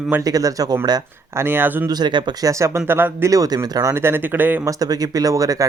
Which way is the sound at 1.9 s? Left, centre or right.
Right.